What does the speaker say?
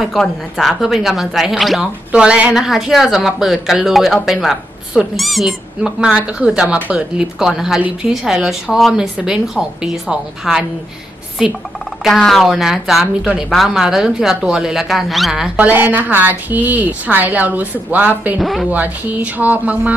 ก่อนนะจ๊ะเพื่อเป็นกำลังใจให้ออยเนาะตัวแรกนะคะที่เราจะมาเปิดกันเลยเอาเป็นแบบสุดฮิตมากๆก็คือจะมาเปิดลิปก่อนนะคะลิปที่ใช้แล้วชอบในเซเว่นของปี 2019 นะจ๊ะมีตัวไหนบ้างมาเริ่มทีละตัวเลยแล้วกันนะคะตัวแรกนะคะที่ใช้แล้วรู้สึกว่าเป็นตัวที่ชอบม